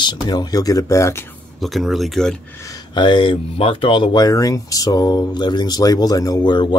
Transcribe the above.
You know, he'll get it back looking really good. I marked all the wiring, so everything's labeled. I know where